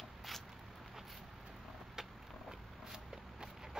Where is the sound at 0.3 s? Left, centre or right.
Centre.